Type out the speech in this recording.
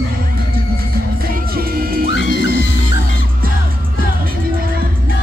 Say cheese.